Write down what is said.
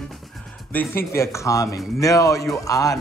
They think they're calming. No, you are.